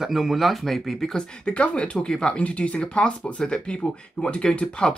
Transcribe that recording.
That normal life may be, because the government are talking about introducing a passport so that people who want to go into pubs